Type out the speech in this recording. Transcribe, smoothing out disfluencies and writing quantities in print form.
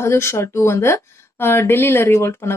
பகதூர் ஷா 2 வந்து டெல்லியில ரிவோல்ட் பண்ண.